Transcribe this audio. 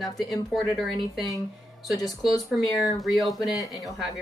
Have to import it or anything. So just close Premiere, reopen it, and you'll have your